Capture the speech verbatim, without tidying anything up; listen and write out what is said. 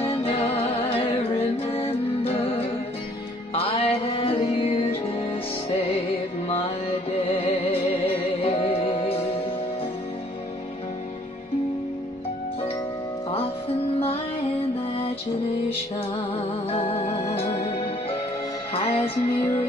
And I remember I have you to save my day. Often my imagination has me.